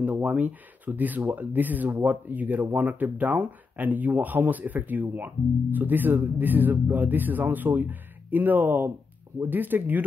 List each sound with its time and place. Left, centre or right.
0.0 s speech: centre